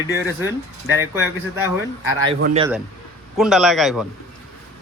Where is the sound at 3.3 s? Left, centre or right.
Centre.